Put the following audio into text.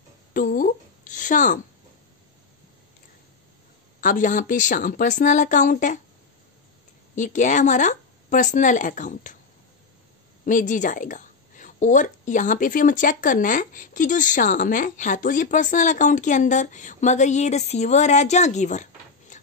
To शाम। अब यहाँ पे शाम पर्सनल अकाउंट है, ये क्या है हमारा पर्सनल अकाउंट में जी जाएगा। और यहाँ पे फिर हमें चेक करना है कि जो शाम है तो ये पर्सनल अकाउंट के अंदर, मगर ये रिसीवर है या गिवर।